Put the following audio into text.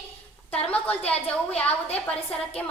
ಥರ್ಮಕೋಲ್ ತ್ಯಾಜ್ಯವು ಯಾವುದೇ ಪರಿಸರಕ್ಕೆ.